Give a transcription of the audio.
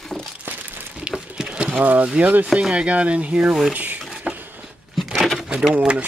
The other thing I got in here, which I don't want to